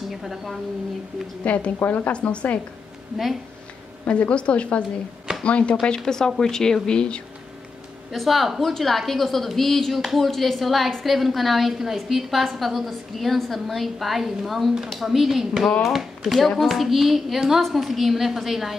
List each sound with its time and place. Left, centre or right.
0.1 s a woman's voice: centre
1.4 s a woman's voice: left
1.9 s speech: left
2.1 s speech: left
4.1 s a woman's voice: left
5.9 s a woman's voice: centre
8.1 s a woman's voice: centre